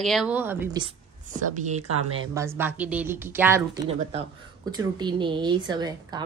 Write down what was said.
गया वो, अभी सब ये काम है बस, बाकी डेली की क्या रूटीन है बताओ, कुछ रूटीन नहीं है, यही सब है काम।